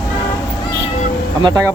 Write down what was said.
আপনার টাকা।